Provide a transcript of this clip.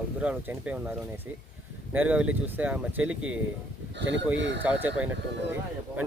వృద్ధురాలు చనిపోయి ఉన్నారు అనేసి. నేరుగా వెళ్ళి చూస్తే ఆమె చెలికి చనిపోయి చాలాసేపు అయినట్టు ఉన్నది.